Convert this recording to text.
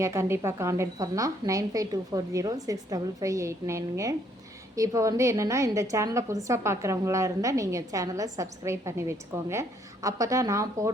கண்டிப்பாக கான்டாக்ட் பண்ணலாம். 9524065589ங்க. இப்போ வந்து என்னென்னா, இந்த சேனலை புதுசாக பார்க்குறவங்களா இருந்தால் நீங்கள் சேனலை சப்ஸ்கிரைப் பண்ணி வச்சுக்கோங்க. அப்போ தான் நான் போடுற.